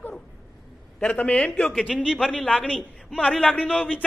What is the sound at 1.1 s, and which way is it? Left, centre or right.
A woman's voice, left.